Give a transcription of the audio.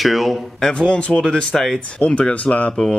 Chill. En voor ons wordt het dus tijd om te gaan slapen.